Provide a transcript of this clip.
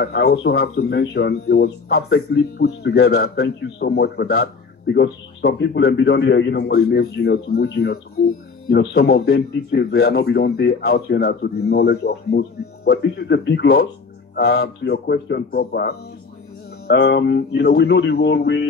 I also have to mention it was perfectly put together. Thank you so much for that, bikɔs sɔm pipul dɛn bin dɔn de yɛri nɔmɔ di nem Junior Tumu, Junior Tumu. Yu no, sɔm ɔf dɛn details dɛn nɔ bin dɔn de awt ya to the knowledge of most people. But this is a big loss. To your question proper, yu no, wi no di rol we